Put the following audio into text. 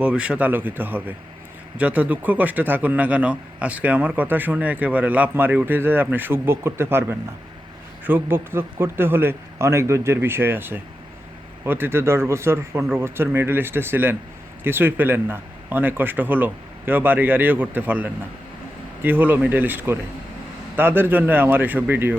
ভবিষ্যৎ আলোকিত হবে। যত দুঃখ কষ্টে থাকুন না কেন, আজকে আমার কথা শুনে একেবারে লাফ মারি উঠে যায় আপনি সুখ ভোগ করতে পারবেন না। সুখ ভোগ করতে হলে অনেক ধৈর্যের বিষয় আছে। অতীতে 10 বছর 15 বছর মিডল ইস্টে ছিলেন, কিছুই পেলেন না, অনেক কষ্ট হলো, কেউ বাড়ি গাড়িও করতে পারলেন না। কি হলো মিডল ইস্ট করে? তাদের জন্য আমার এসব ভিডিও।